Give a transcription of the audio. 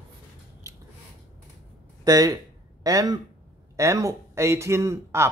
The M18 up.